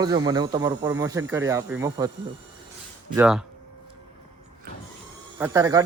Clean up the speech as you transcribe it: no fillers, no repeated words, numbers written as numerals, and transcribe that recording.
મળજો મને, હું તમારું પ્રમોશન કરી આપી મફતનું. જા, અત્યારે ગાડી.